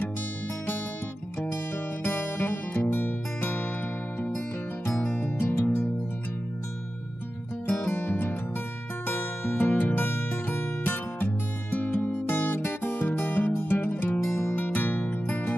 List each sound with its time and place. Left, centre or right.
2.0 s music: left
5.4 s music: left
7.6 s music: left
14.3 s music: left
14.7 s music: left